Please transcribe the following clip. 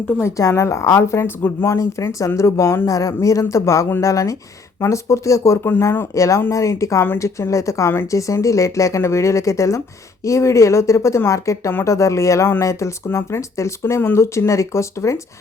To my channel. All friends, good morning friends. అందరూ బాగున్నారా? మీరంతా బాగుండాలని మనస్ఫూర్తిగా కోరుకుంటున్నాను. ఎలా ఉన్నారు ఏంటి కామెంట్ సెక్షన్లో అయితే కామెంట్ చేసేయండి. లేట్ లేకుండా వీడియోలోకి వెళ్దాం. ఈ వీడియోలో తిరుపతి మార్కెట్ టమోటా ధరలు ఎలా ఉన్నాయో తెలుసుకుందాం ఫ్రెండ్స్. తెలుసుకునే ముందు చిన్న రిక్వెస్ట్ ఫ్రెండ్స్.